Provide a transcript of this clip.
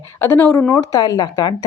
ಅದನ್ನು ಅವರು ನೋಡ್ತಾ ಇಲ್ಲ, ಕಾಣ್ತಾ.